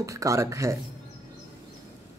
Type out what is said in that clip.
मुख्य कारक है।